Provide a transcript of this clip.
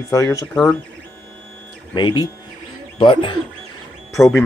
Failures occurred? Maybe. But ProBeam